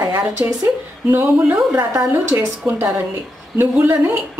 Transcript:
తయారు చేసి నోములు వ్రతాలు చేసుకుంటారండి. నువ్వులని